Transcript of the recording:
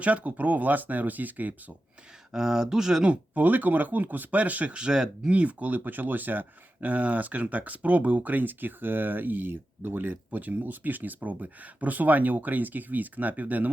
Спочатку про власне російське ІПСО. Дуже, ну, по великому рахунку, з перших же днів, коли почалося, скажімо так, спроби українських і доволі потім успішні спроби просування українських військ на південному.